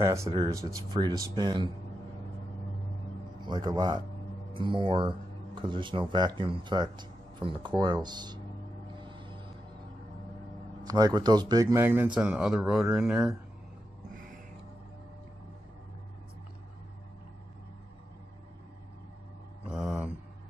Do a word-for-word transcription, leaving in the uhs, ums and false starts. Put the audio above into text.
Capacitors, it's free to spin like a lot more because there's no vacuum effect from the coils. Like with those big magnets and the other rotor in there, um,